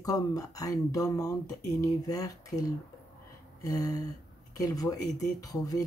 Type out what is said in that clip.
Comme une demande univers qu'elle vous aider trouver.